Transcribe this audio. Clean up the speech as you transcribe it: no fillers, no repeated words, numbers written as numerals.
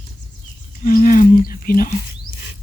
งามอยู่จ้ะพี่น้อง